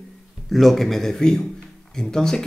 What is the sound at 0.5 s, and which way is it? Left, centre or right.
Speech, centre.